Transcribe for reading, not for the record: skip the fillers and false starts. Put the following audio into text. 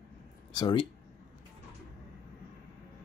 Sorry.